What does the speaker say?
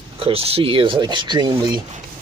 Because she is extremely